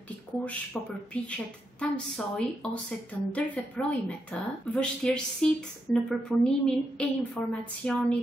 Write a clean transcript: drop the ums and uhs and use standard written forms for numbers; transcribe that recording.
Dikush po përpiqet ta mësojë ose të ndërveprojë me të, vështirësitë në përpunimin e informacionit.